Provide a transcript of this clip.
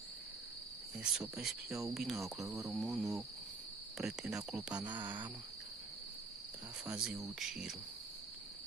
É só para espiar o binóculo. Agora o monóculo pretendo acoplar na arma para fazer o tiro.